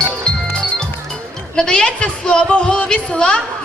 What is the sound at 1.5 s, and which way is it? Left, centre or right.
Speech, centre.